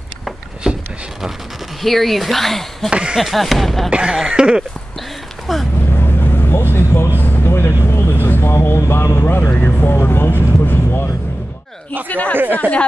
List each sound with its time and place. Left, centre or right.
0.7 s a sound: centre
1.8 s speech: centre
2.9 s a sound: right
3.2 s speech: centre
3.9 s a sound: right
5.5 s speech: centre
5.9 s vehicle: left
9.8 s speech: left
12.1 s speech: left